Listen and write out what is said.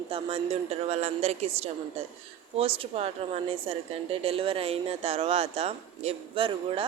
మంది ఉంటారు, వాళ్ళందరికీ ఇష్టం ఉంటుంది. పోస్ట్ పార్టం అనేసరికి అంటే డెలివరీ అయిన తర్వాత ఎవ్వరు కూడా.